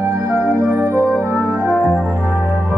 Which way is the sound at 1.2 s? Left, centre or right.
Left.